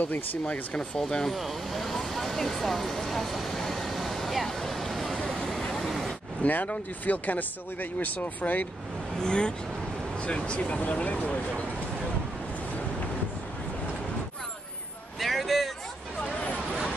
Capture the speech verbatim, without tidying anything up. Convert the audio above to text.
Building seem like it's gonna fall down? No. I think so. Yeah. Now don't you feel kind of silly that you were so afraid? Yeah. There it is.